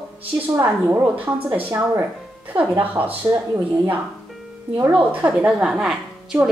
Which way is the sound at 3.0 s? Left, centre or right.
Right.